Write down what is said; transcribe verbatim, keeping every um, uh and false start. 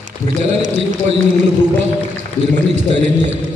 Perjalanan kehidupan ini mula berubah bila mana kita ada niat.